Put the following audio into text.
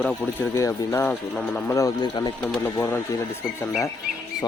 பிடிச்சிருக்கு அப்படின்னா நம்ம நம்பரை வந்து கனெக்ட் நம்பரில் போடுறோம் கீழே டிஸ்கிரிப்ஷனில். ஸோ.